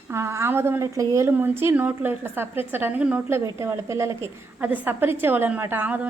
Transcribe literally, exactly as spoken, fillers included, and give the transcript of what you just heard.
ఆముదంలో ఇట్లా ఏలు ముంచి నోట్లో ఇట్లా సప్పరించడానికి నోట్లో పెట్టేవాళ్ళు పిల్లలకి. అది సప్పరించేవాళ్ళు అనమాట ఆముదం.